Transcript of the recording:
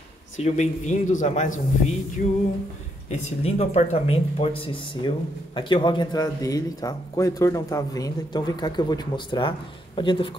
Sejam bem-vindos a mais um vídeo. Esse lindo apartamento pode ser seu. Aqui é o hall de entrada dele, tá? O corretor não tá à venda, então vem cá que eu vou te mostrar. Não adianta ficar